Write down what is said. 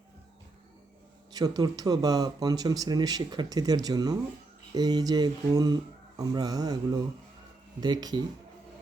চতুর্থ বা পঞ্চম শ্রেণীর শিক্ষার্থীদের জন্য এই যে গুণ আমরা এগুলো দেখি।